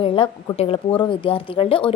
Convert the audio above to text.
ഉള്ള കുട്ടികൾ, പൂർവ്വ വിദ്യാർത്ഥികളുടെ ഒരു